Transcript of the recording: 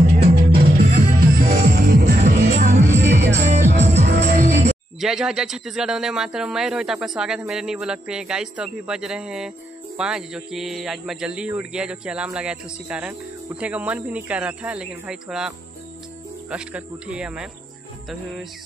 जय जोहार, जय छत्तीसगढ़, वंदे मातरम। मैं रोहित, आपका स्वागत है मेरे न्यू ब्लॉग पे। गाइस तो अभी बज रहे हैं 5, जो कि आज मैं जल्दी ही उठ गया, जो कि अलार्म लगाया था उसी कारण। उठने का मन भी नहीं कर रहा था, लेकिन भाई थोड़ा कष्ट करके उठ ही गया मैं। तो अभी।